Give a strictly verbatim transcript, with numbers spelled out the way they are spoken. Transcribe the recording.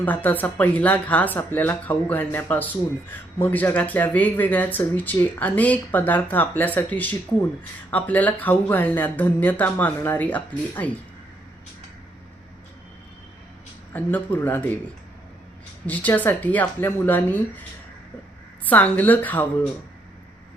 भाताचा पहिला घास आपल्याला खाऊ घालण्यापासून मग जगातल्या वेगवेगळ्या चवीचे अनेक पदार्थ आपल्यासाठी शिकून आपल्याला खाऊ घालण्यात धन्यता मानणारी आपली आई अन्नपूर्णा देवी, जिच्यासाठी आपल्या मुलांनी चांगलं खावं.